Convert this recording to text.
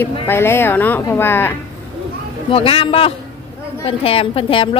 ไปแล้วเนาะ เพราะว่า หมวกงามบ่ เพิ่นแถม